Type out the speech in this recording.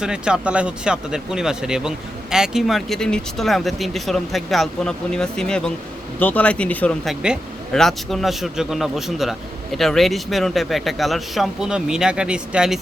চারতলায় হচ্ছে আপনাদের পূর্ণিমা শাড়ি এবং একই মার্কেটে নিচতলায় আমাদের তিনটি শোরুম থাকবে, আলপনা, পূর্ণিমা, সিমে, এবং দোতলায় তিনটি শোরুম থাকবে, রাজকন্যা, সূর্যকন্যা, বসুন্ধরা। এটা রেডিশ মেরুন টাইপের একটা কালার, সম্পূর্ণ মিনাকারি স্টাইলিশ।